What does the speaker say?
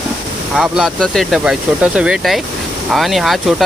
हा आपला आजचा सेटअप आहे. छोटंसं वेट आहे आणि हा छोटा.